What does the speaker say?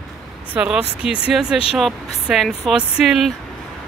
Swarovskis Hirse Shop, San Fossil.